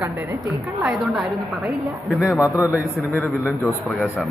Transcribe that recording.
കണ്ടേനെ. ടേക്കണിലായതുകൊണ്ട് ആരും ഒന്നും പറയില്ല. പിന്നെ മാത്രമല്ല, ഈ സിനിമയിലെ വില്ലൻ ജോസ് പ്രകാശാണ്.